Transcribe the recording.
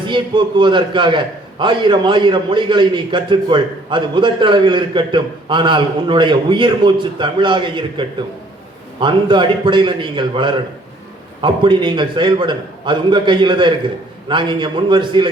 பசியை போக்குவதற்காக ஆயிரம் ஆயிரம் மொழிகளை நீ கற்றுக்கொள், அது உதட்டளவில் இருக்கட்டும், ஆனால் உன்னுடைய உயிர் மூச்சு தமிழாக இருக்கட்டும். அந்த அடிப்படையில் நீங்கள் வளரணும், அப்படி நீங்கள் செயல்படணும். அது உங்க கையில தான் இருக்குது. நாங்க இங்க முன்வரிசையில்.